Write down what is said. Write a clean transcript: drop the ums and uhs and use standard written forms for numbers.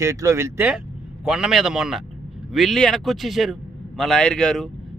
స్టేట్లో వెళ్తే కొండ మీద మొన్న వెళ్ళి వెనక్కి వచ్చేసారు మా లాయర్ గారు.